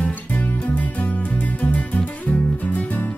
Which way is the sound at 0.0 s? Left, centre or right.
Left.